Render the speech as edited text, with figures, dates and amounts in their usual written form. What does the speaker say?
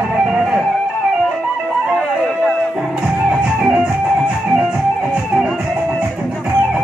(no speech)